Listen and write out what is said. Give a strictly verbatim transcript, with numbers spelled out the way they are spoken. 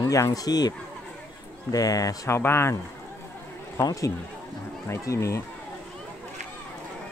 ยางชีพ แด่ชาวบ้าน ท้องถิ่น ในที่นี้